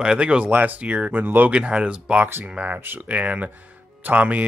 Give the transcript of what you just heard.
I think it was last year when Logan had his boxing match and Tommy